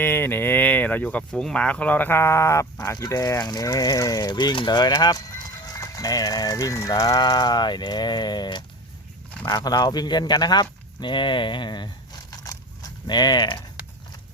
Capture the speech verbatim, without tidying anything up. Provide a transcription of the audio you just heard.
นี่เราอยู่กับฝูงหมาของเรานะครับหมาสีแดงนี่วิ่งเลยนะครับ นี่นี่วิ่งเลยนี่ หมาของเราวิ่งเล่นกันนะครับนี่ นี่